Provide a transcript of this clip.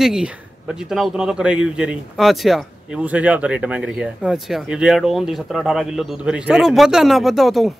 जी। बस जितना उतना तो करेगी बेचारी। अच्छा। ये उसे हिसाब से रेट मांग रही है। अच्छा। ये जे होंदी 17-18 किलो दूध फिर। चलो बधा ना बधा तो।